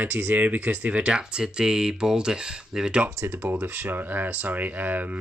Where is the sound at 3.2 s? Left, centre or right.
Right.